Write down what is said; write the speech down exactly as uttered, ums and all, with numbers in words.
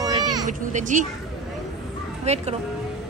Already मौजूद है जी, wait करो।